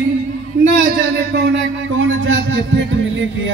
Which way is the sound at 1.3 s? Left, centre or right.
Right.